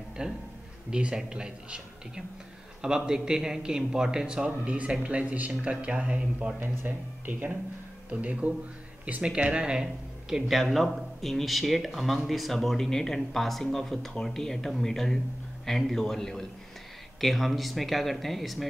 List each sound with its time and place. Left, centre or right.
0.2 s a man's voice: centre
6.6 s speech: right
8.1 s speech: right
10.5 s speech: centre